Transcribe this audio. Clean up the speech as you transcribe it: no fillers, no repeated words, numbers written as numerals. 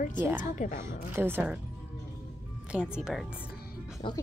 Yeah, What are you talking about, Mom? those are fancy birds.